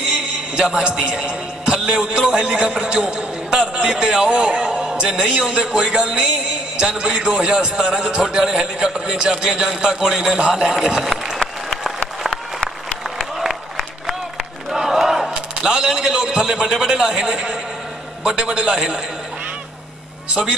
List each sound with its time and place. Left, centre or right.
1.0 s a man's voice: centre
13.0 s applause: centre
14.7 s battle cry: centre
15.3 s a sound: centre
18.2 s a man's voice: right